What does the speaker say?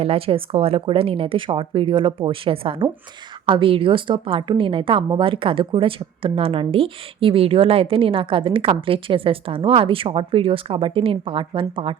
ఎలా చేసుకోవాలో కూడా నేనైతే షార్ట్ వీడియోలో పోస్ట్ చేశాను. ఆ వీడియోస్తో పాటు నేనైతే అమ్మవారి కథ కూడా చెప్తున్నానండి. ఈ వీడియోలో అయితే నేను ఆ కథని కంప్లీట్ చేసేస్తాను. అవి షార్ట్ వీడియోస్ కాబట్టి నేను పార్ట్ 1, పార్ట్